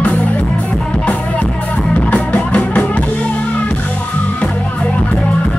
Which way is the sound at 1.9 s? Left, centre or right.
Left.